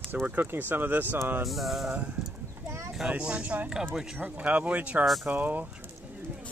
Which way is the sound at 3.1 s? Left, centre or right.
Right.